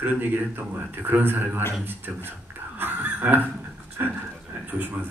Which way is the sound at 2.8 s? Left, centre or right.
Right.